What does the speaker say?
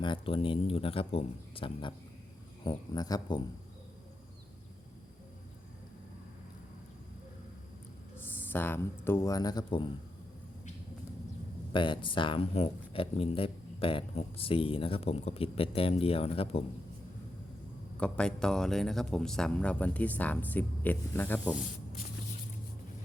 มาตัวเน้นอยู่นะครับผมสำหรับ 6 นะครับผม 3 ตัวนะครับผม 836 แอดมินได้ 864 นะครับผมก็ผิดไปแต้มเดียวนะครับผม ก็ไปต่อเลยนะครับผมสำหรับวันที่ 31 นะครับผม